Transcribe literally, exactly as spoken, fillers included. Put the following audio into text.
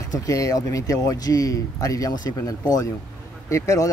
Che ovviamente oggi arriviamo sempre nel podio, e però.